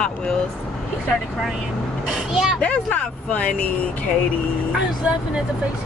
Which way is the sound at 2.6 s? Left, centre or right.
Left.